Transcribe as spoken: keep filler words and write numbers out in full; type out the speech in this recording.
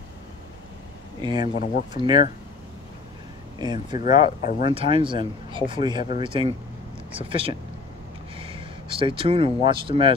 And I'm gonna work from there and figure out our run times and hopefully have everything sufficient. Stay tuned and watch the magic.